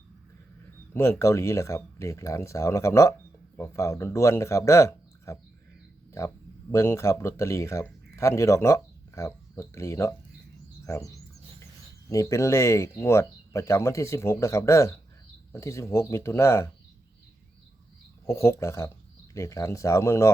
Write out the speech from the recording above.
เมืองเกาหลีแหละครับ เลขหลานสาวนะครับเนาะ ฟ้าวๆ ด่วนๆ นะครับเด้อ ครับ จับเบิ่งครับ ลอตเตอรี่ครับ ทันอยู่ดอกเนาะครับ ลอตเตอรี่เนาะครับ นี่เป็นเลขงวดประจำวันที่ 16 นะครับเด้อ วันที่ 16 มิถุนา 66 แล้วครับ เลขหลานสาวเมืองนอก